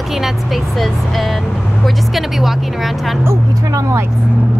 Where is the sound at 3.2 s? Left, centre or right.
Right.